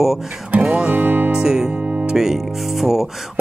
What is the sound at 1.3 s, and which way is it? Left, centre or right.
Speech, centre.